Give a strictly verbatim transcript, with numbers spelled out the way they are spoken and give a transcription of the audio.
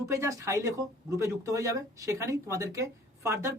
গ্রুপে just hi লেখো, গ্রুপে যুক্ত হয়ে যাবে, সেখানেই তোমাদেরকে ফার্দার।